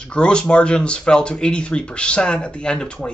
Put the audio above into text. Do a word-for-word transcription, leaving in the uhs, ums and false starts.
Gross margins fell to eighty-three percent at the end of twenty.